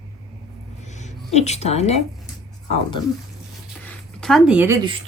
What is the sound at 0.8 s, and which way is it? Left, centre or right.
Music, left.